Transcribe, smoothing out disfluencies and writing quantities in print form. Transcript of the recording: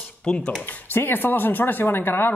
2.2. Sí, estos dos sensores se van a encargar.